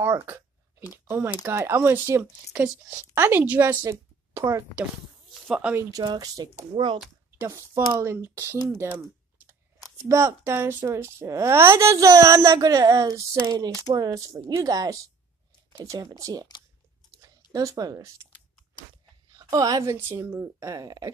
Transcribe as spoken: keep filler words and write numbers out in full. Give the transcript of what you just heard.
Ark. I mean, oh my god, I want to see him because I'm in Jurassic Park, the I mean Jurassic World, the Fallen Kingdom. It's about dinosaurs. I doesn't, I'm not gonna uh, say any spoilers for you guys because you haven't seen it. No spoilers. Oh, I haven't seen a movie. Uh,